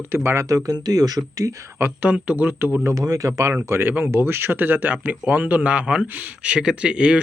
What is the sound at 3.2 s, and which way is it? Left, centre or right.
Speech, right.